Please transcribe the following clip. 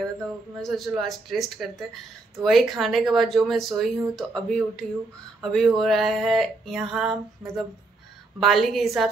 तो मैं सोचा चलो आज रेस्ट करते हैं। तो वही खाने के बाद जो मैं सोई हूँ तो अभी उठी हूँ। अभी हो रहा है यहाँ मतलब बाली के हिसाब।